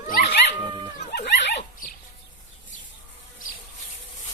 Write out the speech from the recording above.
Sonuç itibariyle.